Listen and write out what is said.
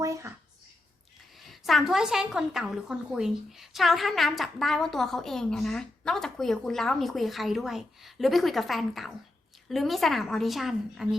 วยค่ะ สามถ้วยเช่นคนเก่าหรือคนคุย ชาวท่าน้ำจับได้ว่าตัวเขาเองเนี่ยนะ นอกจากคุยกับคุณแล้วมีคุยกับใครด้วย หรือไปคุยกับแฟนเก่า หรือมีสนามออดิชั่น อันนี้